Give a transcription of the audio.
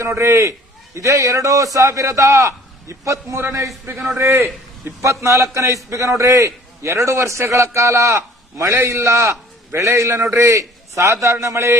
ನೋಡ್ರಿ. ಇದೇ 2023ನೇ ಇಸ್ವಿಗೆ ನೋಡ್ರಿ, 24ನೇ ಇಸ್ವಿಗೆ ನೋಡ್ರಿ, 2 ವರ್ಷಗಳ ಕಾಲ ಮಳೆ ಇಲ್ಲ, ಬೆಳೆ ಇಲ್ಲ ನೋಡ್ರಿ. ಸಾಧಾರಣ ಮಳೆ.